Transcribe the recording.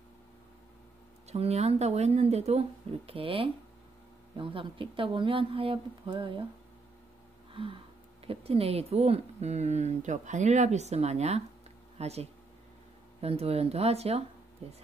정리한다고 했는데도 이렇게 영상 찍다 보면 하얗게 보여요. 캡틴 A도 저 바닐라 비스 마냥 아직 연두연두하죠.